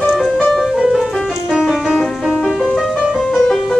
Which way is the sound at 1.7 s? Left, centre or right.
Centre.